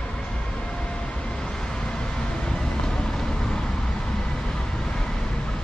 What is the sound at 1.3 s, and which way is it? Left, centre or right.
Vehicle, centre.